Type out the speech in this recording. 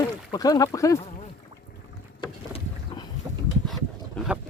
ปลาเครื่องครับปลาเครื่อง นะครับ